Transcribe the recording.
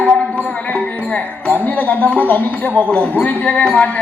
தூரம் விலகி போயிருவேன். தண்ணியில கண்டோம்னா தண்ணிக்கிட்டே போக கூடாது. குளிக்கவே மாட்டேன்.